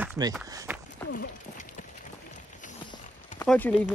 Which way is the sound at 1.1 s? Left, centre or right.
Left.